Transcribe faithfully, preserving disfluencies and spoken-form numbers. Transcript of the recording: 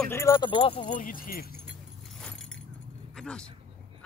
Drie laten blaffen voor je iets geeft. Hij blaast.